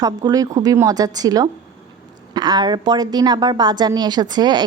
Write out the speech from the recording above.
সবগুলোই খুবই মজার ছিল। আর পরের দিন আবার বাজার নিয়ে এসেছে।